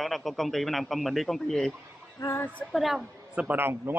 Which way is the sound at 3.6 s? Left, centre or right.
Right.